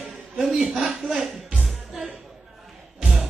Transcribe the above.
แล้วมีฮะด้วย เออ